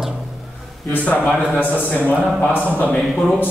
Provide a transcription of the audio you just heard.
E os trabalhos dessa semana passam também por outros